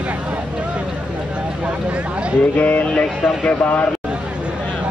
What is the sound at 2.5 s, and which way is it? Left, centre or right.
Music, left.